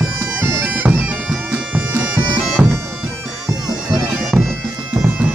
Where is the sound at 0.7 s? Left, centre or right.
Centre.